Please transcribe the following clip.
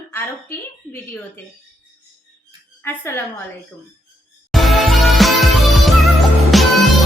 আরেকটি ভিডিওতে। আসসালামু আলাইকুম।